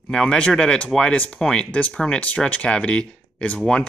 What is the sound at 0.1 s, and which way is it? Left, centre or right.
Speech, centre.